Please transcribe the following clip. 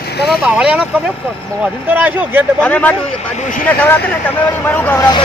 તમે બાવળિયાનો કમે વાધીને તો રાખ્યો ઘેર ડબ્બા. તમે મારા ડોશીને ખવડાવતો ને, તમે વળી મને ખવડાવતો.